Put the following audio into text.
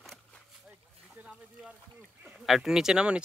আর একটু নিচে নামো, নিচে।